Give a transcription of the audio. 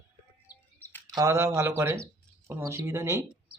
খাওয়া দাওয়া ভালো করে, কোনো অসুবিধা নেই।